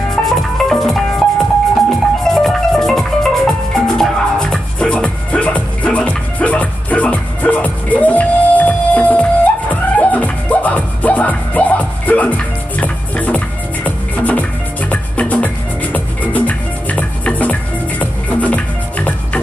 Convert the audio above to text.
(no speech)